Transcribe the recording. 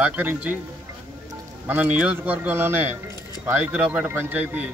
సహకరించి మన నియోజకవర్గంలోనే పాయకరావుపేట పంచాయతీ.